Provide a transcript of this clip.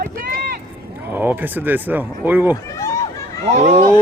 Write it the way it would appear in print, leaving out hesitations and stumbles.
패스도 했어. 어이구. 오.